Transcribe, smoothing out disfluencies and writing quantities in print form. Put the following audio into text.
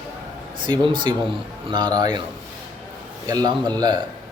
சிவம் சிவம் நாராயணம். எல்லாம் வல்ல.